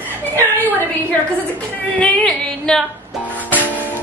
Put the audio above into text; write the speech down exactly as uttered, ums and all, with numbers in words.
I want to be here because it's clean.